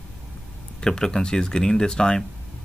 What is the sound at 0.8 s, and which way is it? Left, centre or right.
Speech, centre.